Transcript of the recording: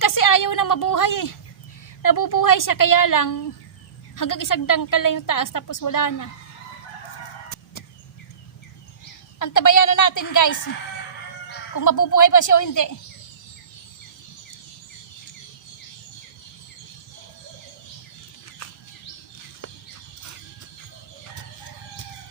Kasi ayaw na mabuhay eh. Nabubuhay siya kaya lang hanggang isang dangkal lang yung taas tapos wala na. Antabayanan natin guys kung mabubuhay ba siya o hindi.